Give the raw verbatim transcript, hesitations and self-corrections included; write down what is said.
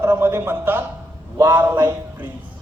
मध्ये म्हणतात वार लाईक प्रिन्स.